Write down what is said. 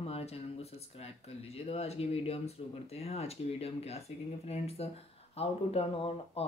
हमारे चैनल को सब्सक्राइब कर लीजिए। तो आज की वीडियो हम शुरू करते हैं। आज की वीडियो हम क्या सीखेंगे friends, how to turn on.